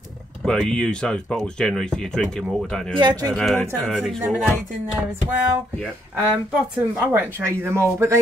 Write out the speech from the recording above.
Well, you use those bottles generally for your drinking water, don't you? Yeah, drinking water and some lemonade in there as well. Yeah. Bottom, I won't show you them all, but they